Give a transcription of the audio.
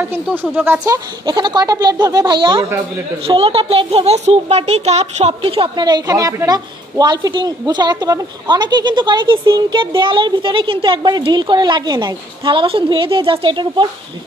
কিন্তু সুযোগ আছে। এখানে কয়টা প্লেট ধরবে ভাইয়া? 16টা প্লেট ধরবে। স্যুপ বাটি, কাপ সবকিছু আপনারা এখানে আপনারা ওয়াল ফিটিং গুছিয়ে রাখতে পারবেন। অনেকে কিন্তু করে কি সিঙ্কের দেয়ালের ভিতরে কিন্তু একবারে ড্রিল করে লাগিয়ে নেয়, থালা বাসন ধুয়ে দিয়ে জাস্ট এটার উপর।